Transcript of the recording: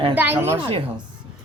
ডাইনি। কালাসই হচ্ছে।